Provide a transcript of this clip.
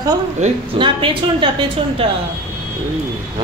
এই তো। না, পেছনটা, পেছনটা। এই।